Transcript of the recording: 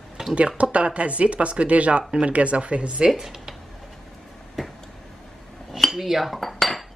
ندير قطرة تاع الزيت parce que déjà المرقازه فيه الزيت، شوية.